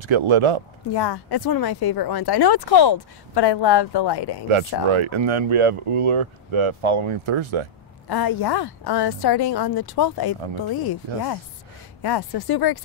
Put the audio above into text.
Get lit up. Yeah, it's one of my favorite ones. I know it's cold, but I love the lighting. That's right. And then we have Uhler the following Thursday. Yeah, starting on the 12th, I believe. 12th, yes. Yeah, so super excited.